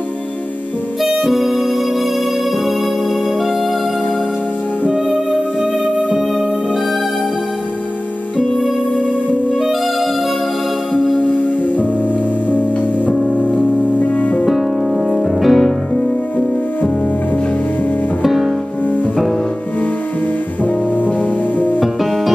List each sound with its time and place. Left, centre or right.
1.0 s music: centre
10.9 s music: centre
13.1 s music: centre
13.4 s music: right
13.9 s music: left
15.0 s music: centre
18.2 s music: centre